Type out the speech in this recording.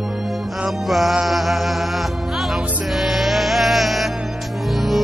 Ampa na wo sɛ.